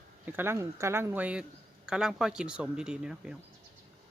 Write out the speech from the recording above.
นี่กำลังหน่วยกำลังพอกินส้มดีๆนี่เนาะพี่น้อง